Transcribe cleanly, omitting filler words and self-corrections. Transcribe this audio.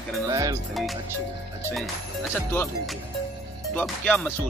کرنا۔ بالکل، اچھی ڳالھ، اچھی ڳالھ۔ اچھا، تو اب کیا محسوس